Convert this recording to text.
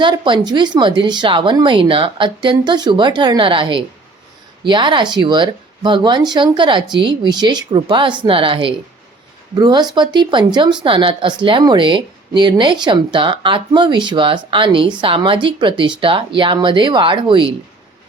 2025मधील श्रावण महिना अत्यंत शुभ ठरणार आहे. या राशीवर भगवान शंकराची विशेष कृपा असणार आहे. बृहस्पती पंचम स्थानात असल्यामुळे निर्णय क्षमता, आत्मविश्वास आणि सामाजिक प्रतिष्ठा यामध्ये वाढ होईल.